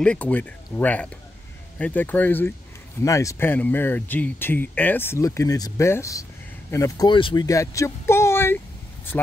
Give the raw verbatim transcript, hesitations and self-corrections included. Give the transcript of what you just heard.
Liquid wrap. Ain't that crazy? Nice Panamera G T S looking its best. And of course, we got your boy.